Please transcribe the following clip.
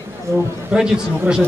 Традиция украшать.